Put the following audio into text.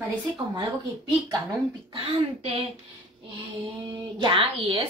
Parece como algo que pica, ¿no? Un picante. Ya, y es.